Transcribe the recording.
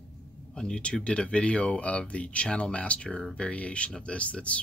On YouTube did a video of the Channel Master variation of this that's